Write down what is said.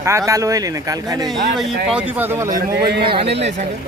हा, काल होईल ना, काल खाली. नाही, ही पावती पहा तुम्हाला, मोबाईल आणेल नाही सांगा.